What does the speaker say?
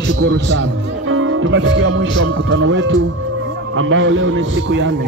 Shukuru sana. Tumefikia mwisho wa mkutano wetu ambao leo ni siku ya nne.